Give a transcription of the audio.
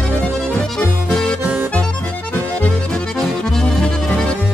(no speech)